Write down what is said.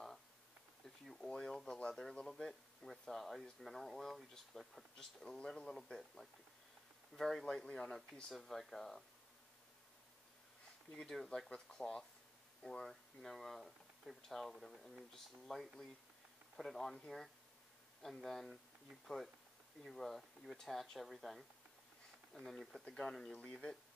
If you oil the leather a little bit with, I used mineral oil, you just like put just a little bit, like very lightly on a piece of like, you could do it like with cloth or, you know, paper towel or whatever, and you just lightly put it on here, and then you attach everything, and then you put the gun and you leave it.